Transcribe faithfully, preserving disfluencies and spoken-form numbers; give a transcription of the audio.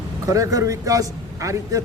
ખરેખર વિકાસ આ રીતે.